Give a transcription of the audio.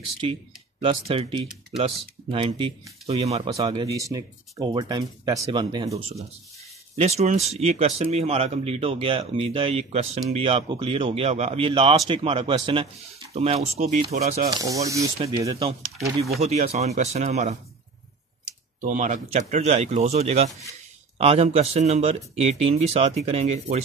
60 plus 30 plus 90, तो ये हमारे पास आ गया जी, इसने ओवर टाइम पैसे बनते हैं 210। ले स्टूडेंट्स, ये क्वेश्चन भी हमारा कंप्लीट हो गया है। उम्मीद है ये क्वेश्चन भी आपको क्लियर हो गया होगा। अब ये लास्ट एक हमारा क्वेश्चन है, तो मैं उसको भी थोड़ा सा ओवरव्यू इसमें दे देता हूँ, वो भी बहुत ही आसान क्वेश्चन है हमारा। तो हमारा चैप्टर जो है क्लोज हो जाएगा। आज हम क्वेश्चन नंबर 18 भी साथ ही करेंगे और।